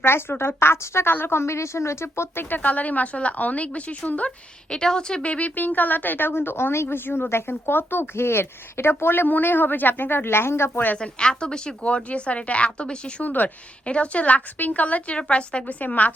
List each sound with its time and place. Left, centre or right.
0.0 s a woman's voice: left
1.1 s a woman's voice: left
2.6 s a woman's voice: left
4.7 s a woman's voice: centre
5.2 s a woman's voice: left
5.5 s a woman's voice: left
10.9 s a woman's voice: left
13.2 s a woman's voice: left
13.8 s a woman's voice: left
15.8 s a woman's voice: left